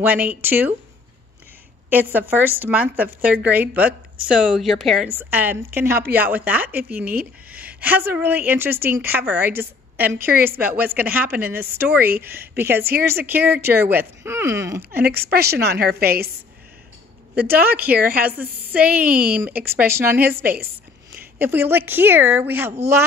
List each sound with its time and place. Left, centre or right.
0.0 s a woman's voice: centre
1.9 s a woman's voice: centre
15.0 s a woman's voice: right
17.4 s a woman's voice: centre
19.0 s a woman's voice: right
19.4 s a woman's voice: centre
21.4 s a woman's voice: centre